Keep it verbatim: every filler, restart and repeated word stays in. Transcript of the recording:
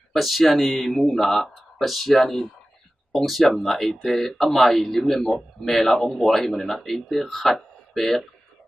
Pasiani mu na Pasiani ong siam na eite amai lim le mo mela ong bol hi manena eite khat pek.